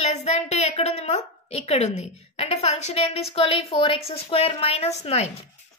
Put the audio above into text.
Less than 2 ఎక్కడుంది మా? ఇక్కడ ఉంది. అంటే ఫంక్షన్ ఏం తీసుకోవాలి? 4x² minus 9.